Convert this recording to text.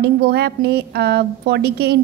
वो है अपने बॉडी के।